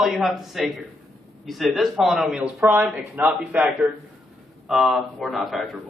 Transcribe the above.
All you have to say here. You say this polynomial is prime, it cannot be factored, or not factorable.